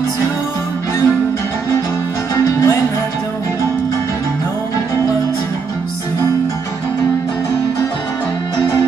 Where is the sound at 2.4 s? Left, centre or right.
Left.